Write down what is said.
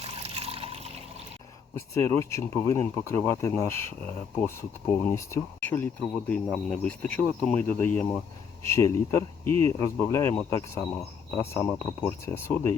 Ось цей розчин повинен покривати наш посуд повністю. Якщо літру води нам не вистачило, то ми додаємо ще літр і розбавляємо так само, та сама пропорція соди.